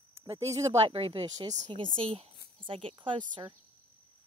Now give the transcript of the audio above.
But these are the blackberry bushes. You can see as I get closer.